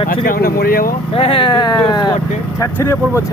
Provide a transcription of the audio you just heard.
আজকে আমরা মরে যাবো। হ্যাঁ, ছ্যাঁচড়িয়ে পড়বো।